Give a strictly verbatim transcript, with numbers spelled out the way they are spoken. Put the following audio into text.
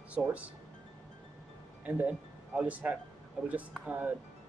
source, and then I'll just have I will just uh,